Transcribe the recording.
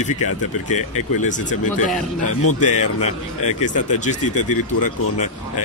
Perché è quella essenzialmente moderna, che è stata gestita addirittura con